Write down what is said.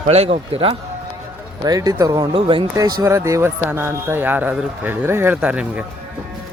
ಹೊಳೆಗೆ ಹೋಗ್ತೀರಾ, ರೈಟಿಗೆ ತಗೊಂಡು ವೆಂಕಟೇಶ್ವರ ದೇವಸ್ಥಾನ ಅಂತ ಯಾರಾದರೂ ಕೇಳಿದರೆ ಹೇಳ್ತಾರೆ ನಿಮಗೆ.